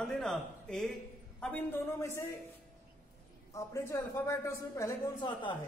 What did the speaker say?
देना ए। अब इन दोनों में से अपने जो अल्फाबेट है उसमें पहले कौन सा आता है?